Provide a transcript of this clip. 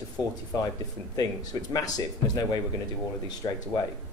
To 45 different things. So it's massive. There's no way we're going to do all of these straight away.